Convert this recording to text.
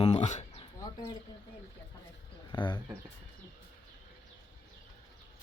അമ്മ. ഫോട്ടോ എടുക്കുന്നത് എനിക്ക് അത്ര ഇഷ്ടം. ആ.